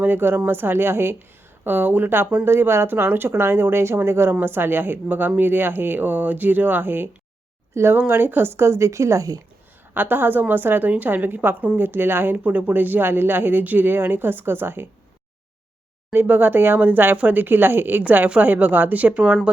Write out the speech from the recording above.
गरम मसाले आहे. उलट आपण तरी बाजारातून आणू शकणार नाही तेवढे याच्यामध्ये गरम मसाले आहेत. बघा, मिरे आहे, जिरं आहे, लवंग आणि खसखस देखील आहे. आता हा जो मसाला आहे तो मी छानपैकी पाखडून घेतलेला आहे आणि पुढे पुढे जे आलेले आहे ते जिरे आणि खसखस आहे. आणि बघा, आता यामध्ये जायफळ देखील आहे. एक जायफळ आहे बघा, अतिशय प्रमाण.